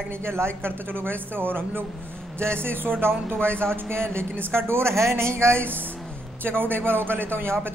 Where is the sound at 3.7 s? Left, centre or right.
Right.